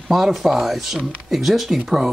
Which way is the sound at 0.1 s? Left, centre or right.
Centre.